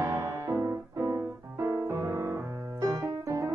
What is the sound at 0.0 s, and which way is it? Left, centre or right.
Music, right.